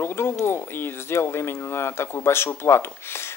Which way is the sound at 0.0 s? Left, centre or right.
Left.